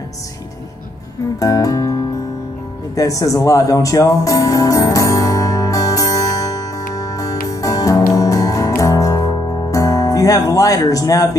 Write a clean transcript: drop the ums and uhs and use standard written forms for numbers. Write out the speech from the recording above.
CD. I think that says a lot, don't y'all? If you have lighters, now would be